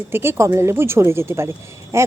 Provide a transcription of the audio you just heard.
থেকে কমলা লেবু ঝরে যেতে পারে।